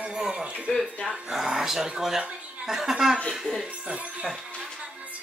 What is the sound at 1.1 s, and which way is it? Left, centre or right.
Speech, centre.